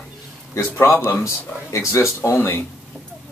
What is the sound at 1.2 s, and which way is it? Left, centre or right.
Speech, left.